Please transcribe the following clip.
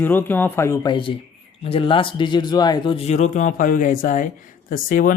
0 किंवा 5 पाहिजे, म्हणजे लास्ट डिजिट जो आहे तो 0 किंवा 5 घ्यायचा आहे. तर 7.